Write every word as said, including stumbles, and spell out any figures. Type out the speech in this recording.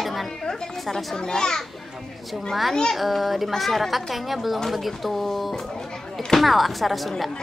Dengan aksara Sunda. Cuman eh, di masyarakat kayaknya belum begitu dikenal aksara Sunda.